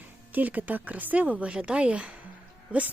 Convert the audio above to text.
Тільки так красиво виглядає весна.